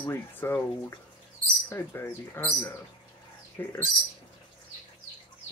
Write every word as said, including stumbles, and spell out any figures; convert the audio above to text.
Weeks old. Hey, baby, I know. Here.